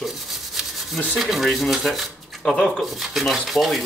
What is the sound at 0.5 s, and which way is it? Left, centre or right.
Rub, centre.